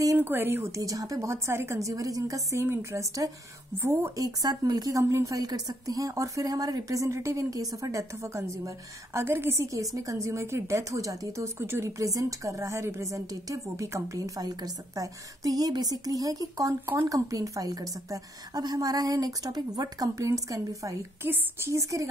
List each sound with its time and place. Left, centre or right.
0.2 s speech: right
0.7 s a woman's voice: right
2.6 s a woman's voice: right
4.2 s a woman's voice: right
16.8 s speech: right
17.1 s a woman's voice: right
21.2 s a woman's voice: right